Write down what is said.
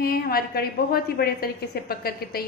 हमारी कढ़ी बहुत ही बढ़िया तरीके से पक करके तैयार।